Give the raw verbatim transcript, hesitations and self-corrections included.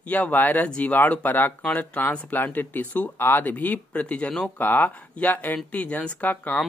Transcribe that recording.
या वायरस, जीवाणु, परागकण, ट्रांसप्लांटेड टिश्यू आदि भी प्रतिजनों का या एंटीजन्स का काम।